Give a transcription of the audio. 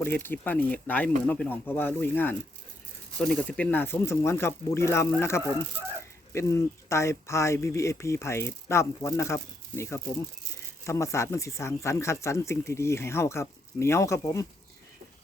บ่ได้เฮ็ดคลิปมานี่หลายมื้อเนาะพี่น้องเพราะว่าลุยงาน ตัวนี้ก็จะเป็นนาสมสงวนครับบุรีรัมย์นะครับผม เป็นตายพาย VVAP ไผ่ด้ามขวนนะครับนี่ครับผม ธรรมศาสตร์มันสิสร้างสรรค์คัดสรรสิ่งที่ดีให้เฮาครับ เหนียวครับผม